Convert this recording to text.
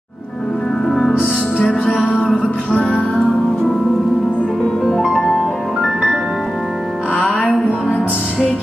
Stepped out of a cloud. I wanna take.